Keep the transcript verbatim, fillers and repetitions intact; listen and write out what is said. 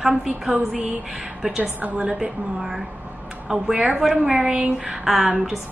Comfy, cozy, but just a little bit more aware of what I'm wearing, um, just.